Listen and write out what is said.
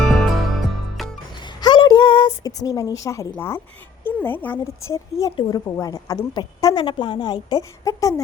Hello dears, it's me Manisha Harilal. ഇന്ന് ഞാനൊരു ചെറിയ ടൂറ് പോവുകയാണ്. അതും പെട്ടെന്ന് തന്നെ പ്ലാനായിട്ട് പെട്ടെന്ന്.